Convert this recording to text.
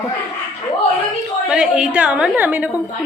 মানে এইটা আমার না, আমি এরকম।